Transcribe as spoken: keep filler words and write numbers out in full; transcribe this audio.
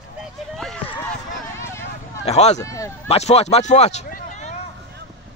É rosa? É. Bate forte, bate forte.